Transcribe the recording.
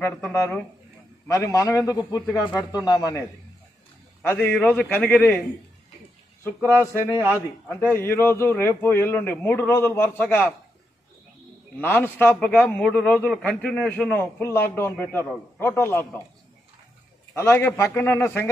పెడుతున్నారు, మరి మనం ఎందుకు పూర్తిగా పెడుతున్నాం అనేది. అది ఈరోజు కనిగిరి శుక్ర శని ఆది అంటే ఈరోజు రేపు ఎల్లుండి 3 రోజులు వరుసగా నాన్ స్టాప్గా 3 రోజులు continuation full lockdown పెట్టారు వాళ్ళు, టోటల్ లాక్డౌన్. అలాగే పక్కనున్న.